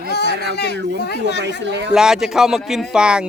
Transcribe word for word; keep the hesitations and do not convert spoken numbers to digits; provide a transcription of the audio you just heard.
สายเราจะหลวมตัวไปซะแล้ว ปลาจะเข้ามากินฟาง